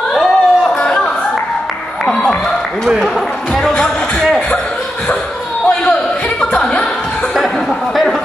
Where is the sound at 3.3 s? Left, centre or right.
Centre.